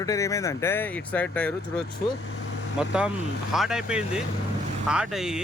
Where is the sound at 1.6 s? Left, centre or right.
Left.